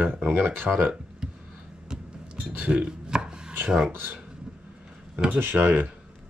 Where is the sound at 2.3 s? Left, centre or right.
Right.